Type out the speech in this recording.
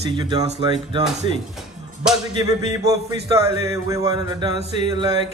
See you dance like dancing. Buzzy giving people freestyle, we wanna dance it like.